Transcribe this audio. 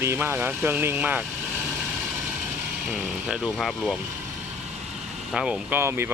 ดีมากนะเครื่องนิ่งมาก ให้ดูภาพรวม ครับผมก็มี